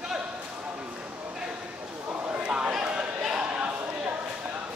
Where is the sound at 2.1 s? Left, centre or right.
Right.